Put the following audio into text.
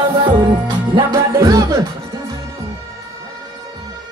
Level.